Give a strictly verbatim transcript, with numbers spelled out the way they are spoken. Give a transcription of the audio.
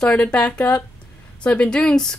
Started back up. So I've been doing